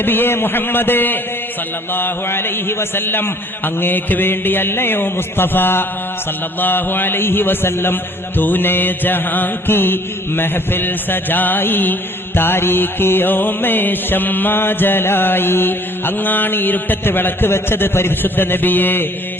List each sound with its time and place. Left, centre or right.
0.0 s mantra: left